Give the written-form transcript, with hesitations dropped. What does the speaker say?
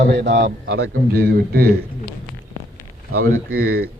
நாம் அடக்கம் செய்துவிட்டு அவருக்கு.